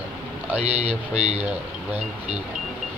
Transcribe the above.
IIFL bank.